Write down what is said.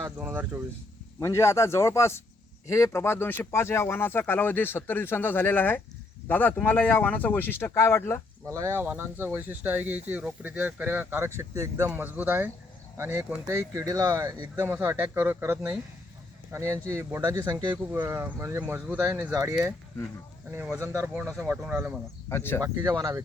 2024. म्हणजे आता जवळपास हे प्रभात 205 या वाणाचा कालावधी 70 दिवसांचा झालेला आहे. दादा, तुम्हाला या वाणाचं वैशिष्ट्य काय वाटलं? मला या वाणांचं वैशिष्ट्य आहे की याची रोगप्रतिकारक शक्ती एकदम मजबूत आहे आणि हे कोणत्याही किडीला एकदम असं अटॅक करत नाही आणि यांची बोंडांची संख्याही खूप म्हणजे मजबूत आहे आणि जाडी आहे आणि वजनदार बोंड असं वाटून राहिलं मला बाकीच्या वाणापेक्षा.